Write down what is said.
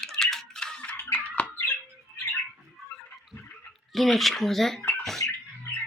Yine çıkmadı.